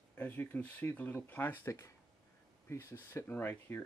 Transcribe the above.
As you can see, the little plastic piece is sitting right here.